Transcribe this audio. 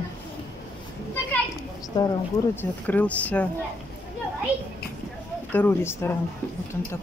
В старом городе открылся второй ресторан. Вот он такой.